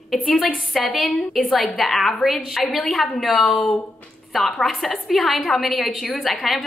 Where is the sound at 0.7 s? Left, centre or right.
Centre.